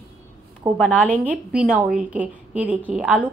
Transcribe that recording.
को बना लेंगे बिना ऑयल के। ये देखिए आलू।